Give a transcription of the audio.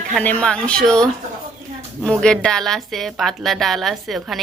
এখানে মাংস, মুগের ডাল আছে, পাতলা ডাল আছে ওখানে।